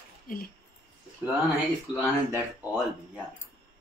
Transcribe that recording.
इसको लगाना है, इसको लगाना है, that's all भैया।